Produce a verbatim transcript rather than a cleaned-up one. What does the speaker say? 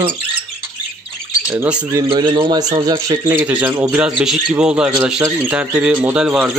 E, nasıl diyeyim, böyle normal salıncak şekline getireceğim. O biraz beşik gibi oldu arkadaşlar. İnternette bir model vardı.